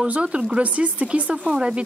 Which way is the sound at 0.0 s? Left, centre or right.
Right.